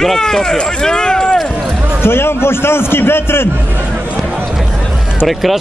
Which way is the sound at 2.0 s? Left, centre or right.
Left.